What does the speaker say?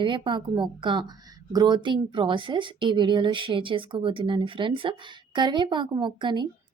కరివేపాకు మొక్క గ్రోతింగ్ ప్రాసెస్ ఈ వీడియోలో షేర్ చేసుకోబోతున్నాను ఫ్రెండ్స్. కరివేపాకు మొక్కని